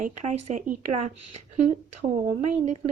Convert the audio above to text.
ใครเสียอีกล่ะ หึ โถ ไม่นึก